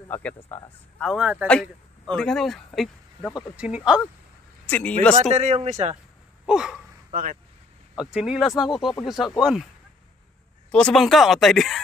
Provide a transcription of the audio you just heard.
Akyat sa taas. Ako nga, tagal. Ay, Oh. Hindi ka ay, dapat ag tsinilas to. May battery yung isa. Oh. Bakit? Ag tsinilas na ako tuwa pag sa kuan. Tuwa sa bangka, matay di.